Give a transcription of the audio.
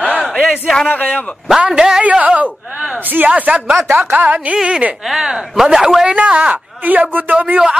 Ayay sii xanaaqayaanba. Maandheeyow, siyaasad ma taqaaniine, madaxweynaha iyo guddoomiyo.